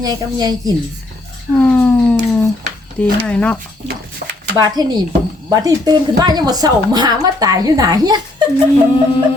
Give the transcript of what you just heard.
ใหญ่กับใหญ่กิน อืมดีให้เนาะ บาดที่นี่บาดที่ตื่นขึ้นมายังมาเศร้าหมามาตายอยู่หน้าเฮียน อื